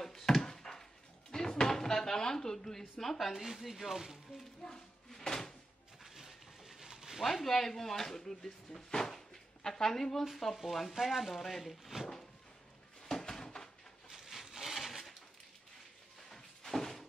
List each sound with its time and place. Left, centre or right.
0.0 s a sound: centre
1.3 s drawer open or close: centre
3.0 s speech: centre
4.6 s cupboard open or close: centre
6.0 s a sound: centre
7.2 s speech: centre
8.2 s speech: centre
8.9 s cupboard open or close: centre
9.6 s speech: centre
11.0 s speech: centre
11.2 s speech: centre
13.2 s a sound: centre
14.0 s wood: centre
16.3 s a sound: centre